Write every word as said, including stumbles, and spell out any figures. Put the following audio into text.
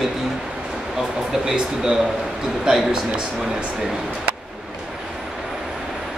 Of, of the place to the to the Tiger's Nest Monastery.